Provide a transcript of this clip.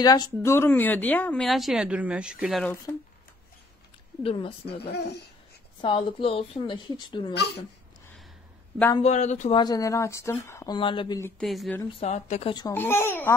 Miraç durmuyor diye. Miraç yine durmuyor, şükürler olsun. Durmasın da zaten. Sağlıklı olsun da hiç durmasın. Ben bu arada Tuba Caner'i açtım. Onlarla birlikte izliyorum. Saatte kaç olmuş?